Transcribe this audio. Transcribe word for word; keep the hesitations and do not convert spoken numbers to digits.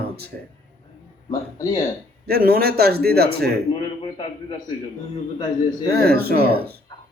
হচ্ছে? যে নুনে তাসদিদ আছে। নুনের উপরে তাসদিদ আছে এই জন্য। হ্যাঁ, সহজ।